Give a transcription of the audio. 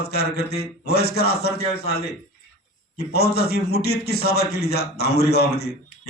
कार्यकर्ते वयस्कर असताना त्यावेळेस आले की पाऊस ही मोठी इतकी सभा केली त्या धामोरी गावामध्ये.